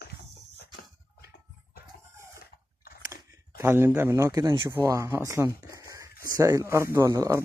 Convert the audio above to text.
تعال نبدأ من هو كده نشوف هو أصلا ساقي الأرض ولا الأرض.